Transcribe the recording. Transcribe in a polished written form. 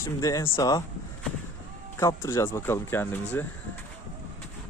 Şimdi en sağa kaptıracağız bakalım kendimizi.